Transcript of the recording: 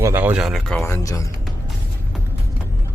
나오지 않을까 완전.